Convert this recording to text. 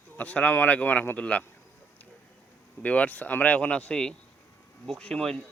আসসালামু আলাইকুম রহমতুল্লাহ। ভিউয়ার্স, আমরা এখন আছি ভুকশিমইল।